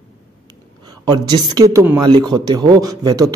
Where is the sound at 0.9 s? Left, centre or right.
Centre.